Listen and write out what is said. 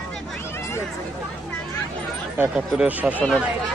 একাত্তরের শাসনের।